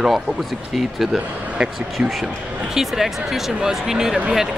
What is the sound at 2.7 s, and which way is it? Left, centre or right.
Speech, centre.